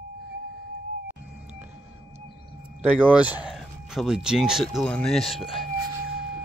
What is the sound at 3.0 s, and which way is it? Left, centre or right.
Speech, centre.